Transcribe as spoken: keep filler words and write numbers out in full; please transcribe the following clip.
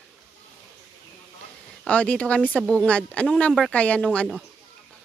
Oh, dito kami sa bungad. Anong number kaya nung ano?